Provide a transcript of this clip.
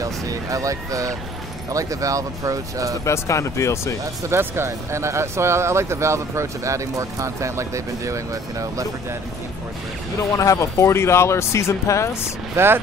DLC. I like the Valve approach. That's the best kind of DLC. That's the best kind. And I like the Valve approach of adding more content like they've been doing with, you know, Left 4 Dead and Team Fortress. You don't want to have a $40 season pass? That